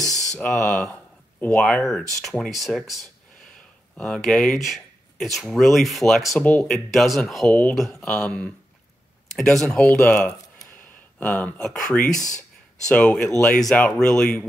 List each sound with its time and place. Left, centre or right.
0.0 s a sound: centre
0.4 s speech: centre
3.9 s speech: centre
6.4 s speech: left
6.7 s speech: centre
7.4 s speech: centre
7.7 s speech: centre
9.9 s speech: centre
10.8 s a sound: centre
11.6 s speech: centre